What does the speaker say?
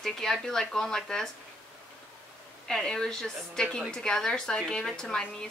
Sticky. I'd be like going like this, and it was just sticking together, so I gave it to my niece.